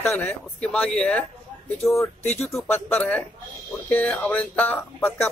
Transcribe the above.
है उसकी मांग ये है कि जो TG2 पद पर है उनके अवरंता पद का।